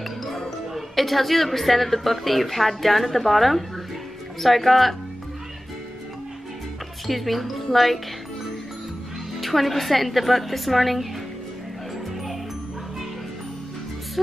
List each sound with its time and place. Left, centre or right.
0.0 s music: centre
0.7 s a woman's voice: centre
7.1 s a woman's voice: centre
9.4 s a woman's voice: centre